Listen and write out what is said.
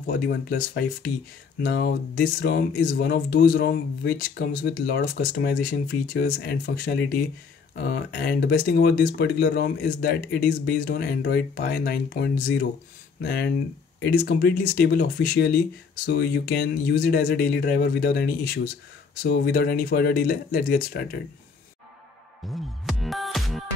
For the OnePlus 5T. Now this ROM is one of those ROM which comes with a lot of customization features and functionality, and the best thing about this particular ROM is that it is based on Android Pie 9.0 and it is completely stable officially, so you can use it as a daily driver without any issues. So without any further delay, let's get started.